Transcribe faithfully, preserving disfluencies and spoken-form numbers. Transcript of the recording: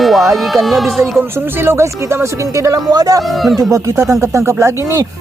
Wah, ikannya bisa dikonsumsi loh guys. Kita masukin ke dalam wadah. Mencoba kita tangkap-tangkap lagi nih.